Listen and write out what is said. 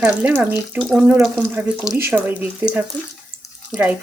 ভাবলাম আমি একটু অন্যরকমভাবে করি, সবাই দেখতে থাকুন। ড্রাই।